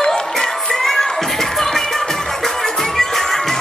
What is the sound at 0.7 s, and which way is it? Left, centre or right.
Music, centre.